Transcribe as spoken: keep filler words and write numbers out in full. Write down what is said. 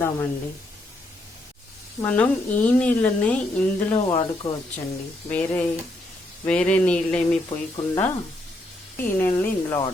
మనం ఈ నీళ్ళనే ఇందులో వాడుకోవచ్చండి. వేరే వేరే నీళ్ళేమీ పోయకుండా ఈ నీళ్ళని ఇందులో వాడు.